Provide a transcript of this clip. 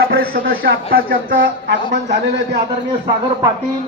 सदस्य आत्ता ज्यांचं आगमन झालेलं आहे ते आदरणीय सागर पाटील.